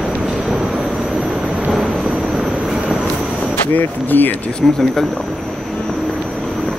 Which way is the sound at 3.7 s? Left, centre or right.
Left.